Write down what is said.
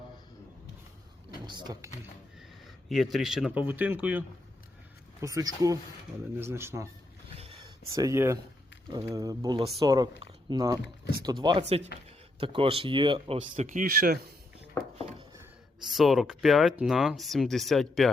Ось такий. Є тріщина павутинкою по сучку, але незначна. Це є, було 40 на 120. Також є ось такий ще 45 на 75.